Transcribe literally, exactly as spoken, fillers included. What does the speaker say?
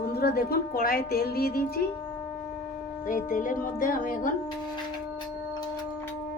বন্ধুরা দেখুন, কড়াইয়ে তেল দিয়ে দিয়েছি। তো এই তেলের মধ্যে আমি এখন